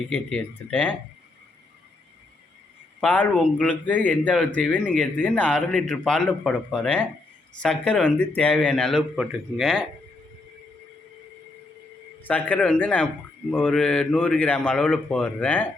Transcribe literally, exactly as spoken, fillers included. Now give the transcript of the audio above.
வடிகட்டி எடுத்துட்டேன். பால் உங்களுக்கு எந்த அளவு தேவையோ நீங்கள் எடுத்துக்க. நான் அரை லிட்டர் பாலில் போட போகிறேன். சர்க்கரை வந்து தேவையான அளவு போட்டுக்குங்க. சர்க்கரை வந்து நான் ஒரு நூறு கிராம் அளவில் போடுறேன்.